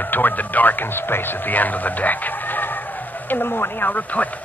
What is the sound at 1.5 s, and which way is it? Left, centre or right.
Speech, left.